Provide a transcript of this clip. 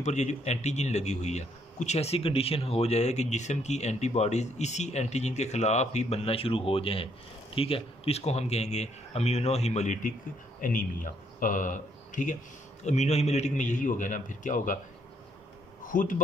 ऊपर ये जो एंटीजन लगी हुई है, कुछ ऐसी कंडीशन हो जाए कि जिस्म की एंटीबॉडीज़ इसी एंटीजन के ख़िलाफ़ ही बनना शुरू हो जाएं, ठीक है, तो इसको हम कहेंगे immuno haemolytic anaemia. ठीक है, इम्यूनो हीमोलिटिक में यही हो गया ना। फिर क्या होगा, खुद।